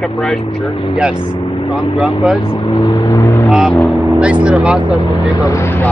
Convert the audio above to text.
Fries for sure. Yes, from Grandpa's. Nice little hot sauce will do, but we.